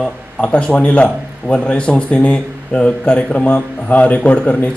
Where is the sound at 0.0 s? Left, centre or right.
Centre.